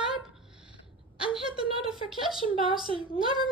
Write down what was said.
And hit the notification bell so you never